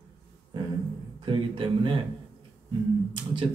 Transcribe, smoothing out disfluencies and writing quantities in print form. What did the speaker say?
그렇기 때문에 어쨌든.